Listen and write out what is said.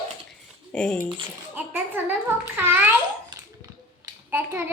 এই যে। এটা ছোট খাই। এটা।